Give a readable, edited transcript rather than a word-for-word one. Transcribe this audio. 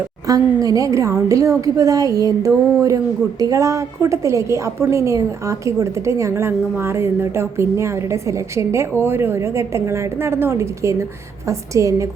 അങ്ങനെ ഗ്രൗണ്ടിൽ നോക്കിയപ്പോൾ ഇതാ എന്തോരം കുട്ടികളാ. കൂട്ടത്തിലേക്ക് അപ്പുണ്ണിനെ ആക്കി കൊടുത്തിട്ട് ഞങ്ങൾ അങ്ങ് മാറി നിന്നു കേട്ടോ. പിന്നെ അവരുടെ സെലക്ഷന്റെ ഓരോരോ ഘട്ടങ്ങളായിട്ട് നടന്നുകൊണ്ടിരിക്കുകയായിരുന്നു. ഫസ്റ്റ് എന്നെ.